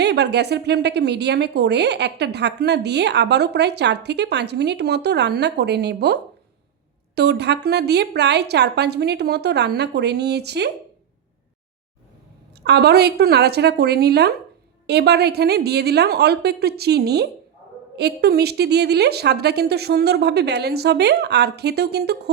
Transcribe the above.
এবার গ্যাসের ফ্লেমটাকে মিডিয়ামে করে একটা ঢাকনা দিয়ে আবারও প্রায় 4 থেকে 5 মিনিট মতো রান্না করে নেব। তো ঢাকনা দিয়ে প্রায় 4-5 মিনিট মতো রান্না করে নিয়েছি। আবারও একটু নাড়াচাড়া করে নিলাম। এবার এখানে দিয়ে দিলাম অল্প একটু চিনি। একটু মিষ্টি দিয়ে দিলে স্বাদটা কিন্তু সুন্দরভাবে ব্যালেন্স হবে আর খেতেও কিন্তু খুব।